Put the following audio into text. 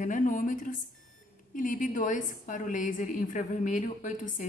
Nanômetros e LIB 2 para o laser infravermelho 800.